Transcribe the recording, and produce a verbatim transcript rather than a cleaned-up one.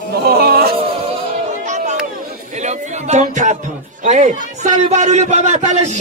Nossa! Ele é o filho da... Então tá bom. Aê, salve barulho pra batalha.